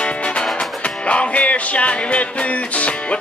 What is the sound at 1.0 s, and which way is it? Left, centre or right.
Music, left.